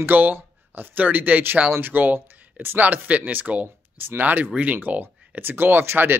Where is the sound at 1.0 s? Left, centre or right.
Right.